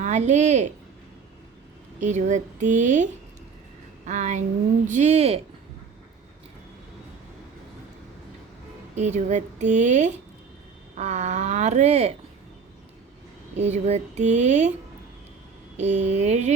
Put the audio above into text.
25, 26, 27.